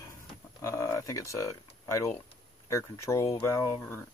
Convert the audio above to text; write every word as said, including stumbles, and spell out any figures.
Uh, I think it's a idle air control valve or